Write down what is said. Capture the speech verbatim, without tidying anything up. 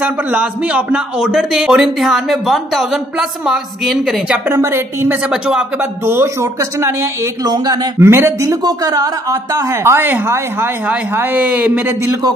पर लाजमी अपना ऑर्डर दें और इम्तिहान में one thousand plus marks gain करें। चैप्टर नंबर अठारह में से बच्चों आपके पास दो शॉर्ट क्वेश्चन आने हैं, एक लॉन्ग आना है। मेरे दिल को करार आता है, हाय हाय हाय हाय हाय, मेरे दिल को।